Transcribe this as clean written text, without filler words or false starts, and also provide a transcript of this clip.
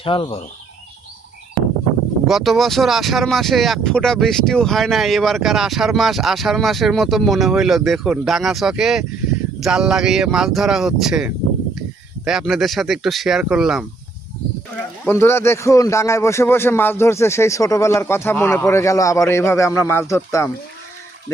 বিশাল বড়। গত বছর আষাঢ় মাসে এক ফোঁটা বৃষ্টিও হয় না, এবারকার আষাঢ় মাস আষাঢ় মাসের মতো মনে হইল। দেখুন ডাঙা চকে জাল লাগিয়ে মাছ ধরা হচ্ছে, তাই আপনাদের সাথে একটু শেয়ার করলাম। বন্ধুরা দেখুন ডাঙায় বসে বসে মাছ ধরছে, সেই ছোটবেলার কথা মনে পড়ে গেল, আবার এইভাবে আমরা মাছ ধরতাম।